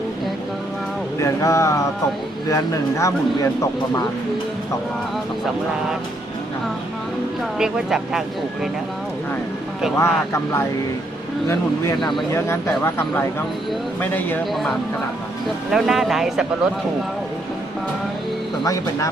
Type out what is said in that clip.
เดือนก็ตกเดือนหนึ่งถ้าหมุนเวียนตกประมาณ2 ล้าน 2 ล้าน ใช่ เรียกว่าจับทางถูกเลยนะ ใช่แต่ว่ากำไรเงินหมุนเวียนอ่ะมันเยอะงั้นแต่ว่ากำไรก็ไม่ได้เยอะประมาณขนาดนั้น แล้วหน้าไหนสับปะรดถูก ส่วนมากจะเป็นหน้า